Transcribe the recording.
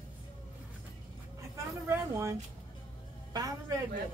I found a red one. Found a red one.